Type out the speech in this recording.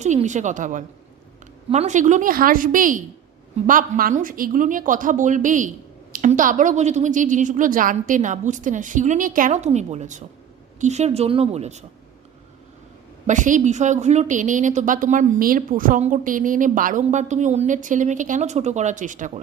ইংলিশে কথা বল। মানুষ এগুলো নিয়ে হাসবেই বা মানুষ এগুলো নিয়ে কথা বলবেই। আমি তো আবারও বলছি, তুমি যেই জিনিসগুলো জানতে না, বুঝতে না, সেগুলো নিয়ে কেন তুমি বলেছো, কিসের জন্য বলেছো? বা সেই বিষয়গুলো টেনে এনে তো, বা তোমার মেয়ের প্রসঙ্গ টেনে এনে বারংবার তুমি অন্যের ছেলে মেয়েকে কেন ছোটো করার চেষ্টা করেছো?